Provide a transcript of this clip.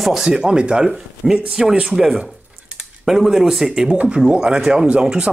Renforcés en métal, mais si on les soulève, le modèle OC est beaucoup plus lourd. À l'intérieur, nous avons tout simplement